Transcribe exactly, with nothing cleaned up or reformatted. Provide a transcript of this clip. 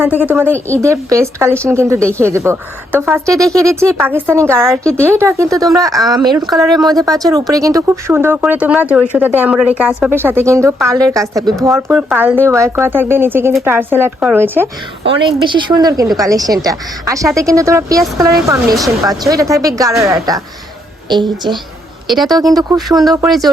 এখান থেকে তোমাদের ঈদের বেস্ট কালেকশন কিন্তু দেখিয়ে দেবো। তো ফার্স্টে দেখিয়ে দিচ্ছি পাকিস্তানি গারারটি দিয়ে। এটা কিন্তু তোমরা মেরুন কালারের মধ্যে পাচ্ছ, আর উপরে কিন্তু খুব সুন্দর করে তোমরা জরি সুতাতে এমব্রয়ডারি কাজ পাবে, সাথে কিন্তু পার্লের কাজ থাকবে, ভরপুর পার্ল দিয়ে ওয়ার্ক করা থাকবে, নিচে কিন্তু টার্সেল অ্যাড করা রয়েছে। অনেক বেশি সুন্দর কিন্তু কালেকশনটা। আর সাথে কিন্তু তোমরা পিঁয়াজ কালারের কম্বিনেশন পাচ্ছ। এটা থাকবে গারারাটা, এই যে এটাতেও কিন্তু খুব সুন্দর করে।